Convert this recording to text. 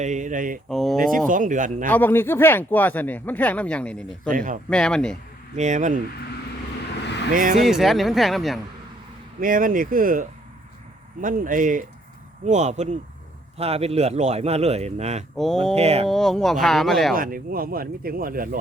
ได้ โอ้ ได้ 12 เดือนนะ เอาบักนี้คือแพงกว่าซั่นนี่ มันแพงนำหยังนี่ นี่ตัวนี้ ใช่ครับ แม่มันนี่ แม่มัน 400,000 นี่มันแพงนำหยัง แม่มันนี่คือ มันไอ้งัวเพิ่นผ่าเป็นเลือดลอยมาเลยนะ โอ้ มันแพง งัวผ่ามาแล้ว งัวนี่ งัวเมื่อมีแต่งัวเลือดลอย